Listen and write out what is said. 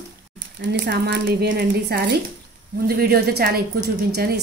అన్ని సామాన్లు ఇవేనండి. ఈసారి ముందు వీడియో అయితే చాలా ఎక్కువ చూపించాను.